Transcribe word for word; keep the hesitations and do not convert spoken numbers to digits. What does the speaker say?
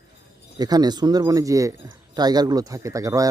এখানে সুন্দরবনে যে টাইগারগুলো থাকে তাকে রয়্যাল।